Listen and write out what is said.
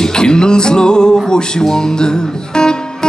She kindles love where she wanders.